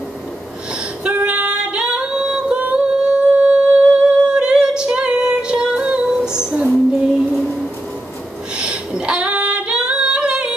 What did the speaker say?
For I don't go to church on Sunday, and I don't.